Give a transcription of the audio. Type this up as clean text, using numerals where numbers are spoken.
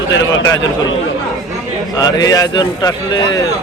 এরকম একটা আয়োজন করুক। আর এই আয়োজনটা আসলে